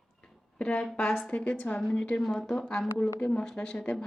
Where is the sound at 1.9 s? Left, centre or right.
Centre.